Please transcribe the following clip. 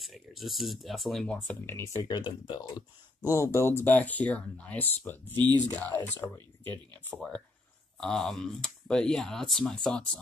This is definitely more for the minifigure than the build. The little builds back here are nice, but these guys are what you're getting it for. But yeah, that's my thoughts.